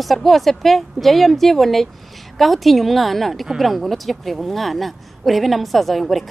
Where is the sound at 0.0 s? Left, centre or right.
Centre.